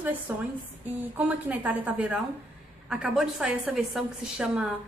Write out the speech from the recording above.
Versões, e como aqui na Itália tá verão, acabou de sair essa versão que se chama